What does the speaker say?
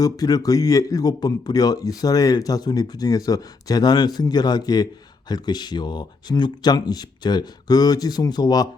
그 피를 그 위에 7번 뿌려 이스라엘 자손의 부정에서 제단을 성결하게 할 것이요. 16장 20절 그 지성소와